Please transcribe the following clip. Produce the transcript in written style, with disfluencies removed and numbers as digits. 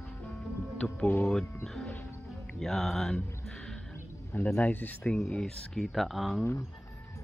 Ito pod. Yan. And the nicest thing is kita ang